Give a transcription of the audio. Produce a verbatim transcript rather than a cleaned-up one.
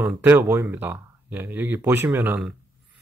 되어 보입니다. 예, 여기 보시면은.